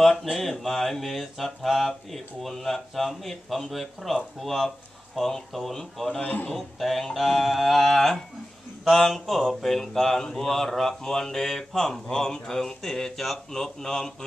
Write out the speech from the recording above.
บัดนี้หมายมีศรัทธาปี้อุ่นสมิทธิ์พร้อมด้วยครอบครัวของต๋นก็ได้ตกแต่งดา ตานก็เป๋นก๋านบัวระมวลดี พร่ำพร้อมเถิงตี้จักนบน้อม